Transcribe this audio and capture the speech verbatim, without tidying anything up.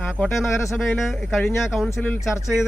കോട്ടയം നഗരസഭയിൽ കഴിഞ്ഞ കൗൺസിലിൽ ചർച്ച ചെയ്ത്.